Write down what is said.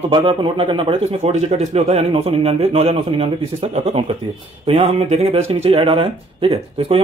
तो बार बार आपको नोट ना करना पड़े तो इसमें 4 डिजिट का डिस्प्ले होता है, यानी 999 पीसेस तक आपका काउंट करती है। तो यहाँ हम देखेंगे बैच के नीचे ऐड आ रहा है, ठीक है। तो इसको।